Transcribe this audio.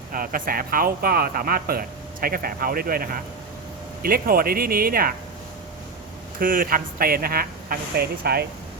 กระแสเพาก็สามารถเปิดใช้กระแสเพาได้ด้วยนะฮะ อิเล็กโทรดในที่นี้เนี่ย คือทังสเตนนะฮะทังสเตนที่ใช้